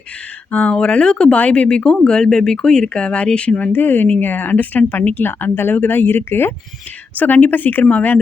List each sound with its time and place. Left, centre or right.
0.5 s speech: left
3.7 s speech: left
7.2 s speech: left